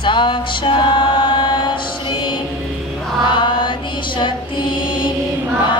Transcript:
Sakshat Shri Adishakti.